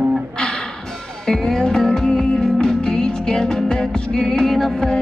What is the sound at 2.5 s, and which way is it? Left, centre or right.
Music, centre.